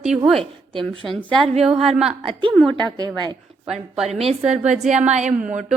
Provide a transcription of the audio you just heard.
હોય તેમ સંસાર વ્યવહારમાં અતિ મોટા કહેવાય, પણ પરમેશ્વર ભજ્યામાં એ મોટો.